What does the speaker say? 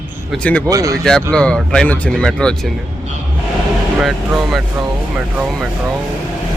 వచ్చింది పో. ఈ గ్యాప్లో ట్రైన్ వచ్చింది, మెట్రో వచ్చింది. Metro metro metro metro.